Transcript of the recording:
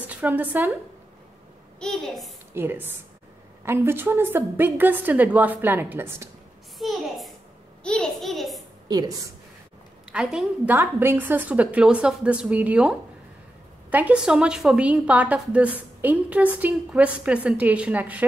From the sun? Eris. Eris. And which one is the biggest in the dwarf planet list? Ceres. Eris, Eris. Eris. I think that brings us to the close of this video. Thank you so much for being part of this interesting quiz presentation, Akshay.